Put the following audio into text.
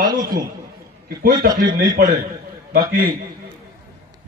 માનું છું કે કોઈ તકલીફ નહીં પડે. બાકી.